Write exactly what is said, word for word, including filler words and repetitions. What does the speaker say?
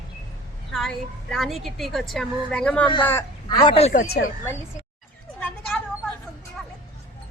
Hi, రాణి కిట్టీకి వచ్చాము, వెంగమాంబ హోటల్కి వచ్చాము. మళ్ళీ. నన్ను కాదు.